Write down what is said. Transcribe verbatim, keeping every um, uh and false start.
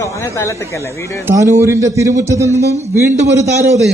അങ്ങനെ തലത്തൊക്കെയല്ലേ വീഡിയോ. താനൂരിന്റെ തിരുമുറ്റത്ത് നിന്നും വീണ്ടും ഒരു താരോദയം.